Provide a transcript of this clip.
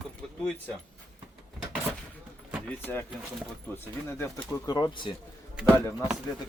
Комплектується. Дивіться, як він комплектується. Він йде в такій коробці. Далі в нас йде.